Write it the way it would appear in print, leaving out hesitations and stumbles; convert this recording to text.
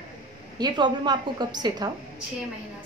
ये प्रॉब्लम आपको कब से था? 6 महीना।